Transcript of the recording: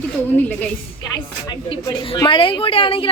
എനിക്ക് തോന്നുന്നില്ല ഗൈസ്. മഴയും കൂടി ആണെങ്കിൽ.